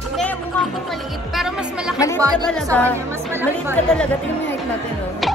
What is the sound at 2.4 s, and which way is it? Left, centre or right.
Speech, centre.